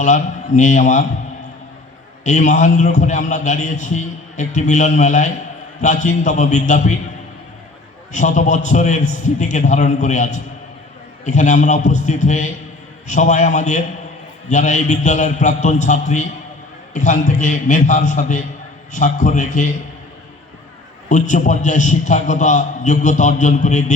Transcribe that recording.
বলার নেই আমার। এই মহেন্দ্রক্ষণে আমরা দাঁড়িয়েছি একটি মিলন মেলায়, প্রাচীনতম বিদ্যাপীঠ শত বৎসরের স্মৃতিকে ধারণ করে আছে। এখানে আমরা উপস্থিত হয়ে সবাই আমাদের যারা এই বিদ্যালয়ের প্রাক্তন ছাত্রী, এখান থেকে মেধার সাথে স্বাক্ষর রেখে উচ্চ পর্যায়ে শিক্ষাগত যোগ্যতা অর্জন করে।